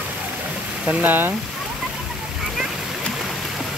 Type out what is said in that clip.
Tenang.